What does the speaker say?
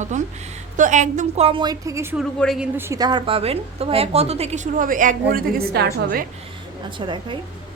নতুন। তো একদম কম ওয়েট থেকে শুরু করে কিন্তু সীতাহার পাবেন। তো ভাইয়া কত থেকে শুরু হবে? এক ভরি থেকে স্টার্ট হবে। আচ্ছা দেখাই।